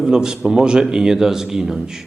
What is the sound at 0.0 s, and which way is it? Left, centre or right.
Speech, centre.